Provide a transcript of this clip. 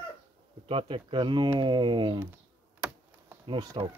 Cu toate că nu stau.